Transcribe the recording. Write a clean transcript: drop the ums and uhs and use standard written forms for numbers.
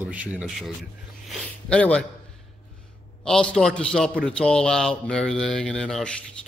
Machine I showed you. Anyway, I'll start this up when it's all out and everything, and then I'll